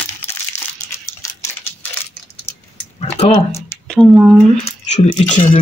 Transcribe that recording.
Tamam. Tamam. Şöyle içine de.